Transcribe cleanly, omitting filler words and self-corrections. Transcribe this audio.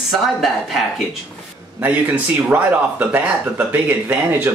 Inside that package. Now you can see right off the bat that the big advantage of